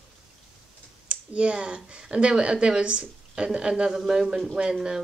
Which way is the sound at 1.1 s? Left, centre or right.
Right.